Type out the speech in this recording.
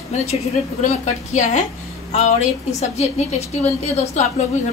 मैंने छोटे छोटे टुकड़े में कट किया है। और ये सब्जी इतनी टेस्टी बनती है दोस्तों, आप लोग भी घर।